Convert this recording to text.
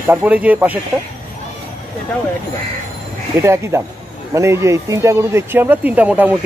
তারপরে যে পাশেরটা, এটাও একই দাম। এটা একই দাম। মানে এই যে এই তিনটা গরু দেখছি আমরা, তিনটা মোটামুটি।